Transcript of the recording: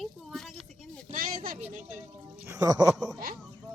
মারা গেছে কেমনে? না যাবি নাকি?